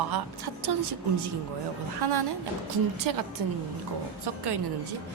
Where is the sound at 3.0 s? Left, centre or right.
Right.